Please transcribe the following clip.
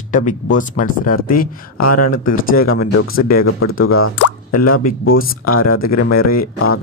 Big boss മത്സരാർത്ഥി ആരാണ്? തീർച്ചയായും കമൻറ്റ് ബോക്സിൽ രേഖപ്പെടുത്തുക. എല്ലാ ബിഗ് ബോസ് ആരാധകരും ഏറെ.